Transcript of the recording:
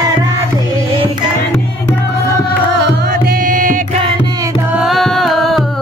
देखन दो, देखन दो।